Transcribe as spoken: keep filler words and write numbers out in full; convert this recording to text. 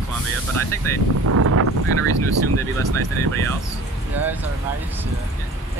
Colombia, but I think they, I got no reason to assume they'd be less nice than anybody else. Yeah, it's are nice. Yeah. Yeah.